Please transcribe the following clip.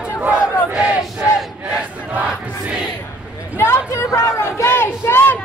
To prorogation! Yes to democracy! No to prorogation!